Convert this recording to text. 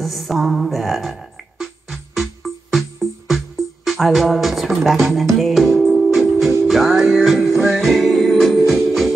A song that I love. It's from back in the day. Dying flame.